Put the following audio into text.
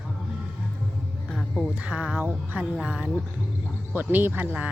ปู่เท้าพันล้าน ปลดหนี้พันล้าน